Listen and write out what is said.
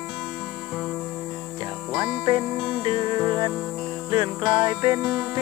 จากวันเป็นเดือนเลื่อนกลายเป็น